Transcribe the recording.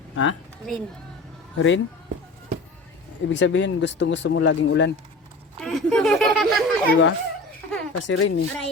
Ha? Rin. Rain? Ibig sabihin, gustong-gusto mo laging ulan. Di ba? Kasi rain eh.